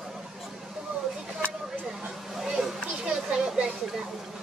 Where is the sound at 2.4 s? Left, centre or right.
Centre.